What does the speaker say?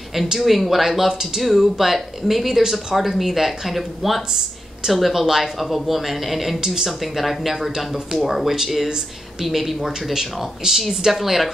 and doing what I love to do, but maybe there's a part of me that kind of wants to live a life of a woman and do something that I've never done before, which is be maybe more traditional. She's definitely at a